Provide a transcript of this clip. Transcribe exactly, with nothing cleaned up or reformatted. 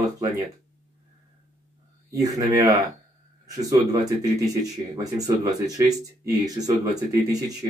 Планет. Их номера шестьсот двадцать три тысячи восемьсот двадцать шесть и шестьсот двадцать три тысячи.